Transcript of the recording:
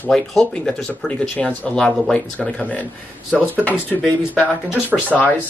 White, hoping that there's a pretty good chance a lot of the white is going to come in. So let's put these two babies back, and just for size,